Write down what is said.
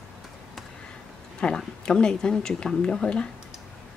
係啦，咁你跟住撳咗佢啦。